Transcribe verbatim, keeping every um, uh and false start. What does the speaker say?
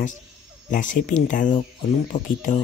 Las he pintado con un poquito.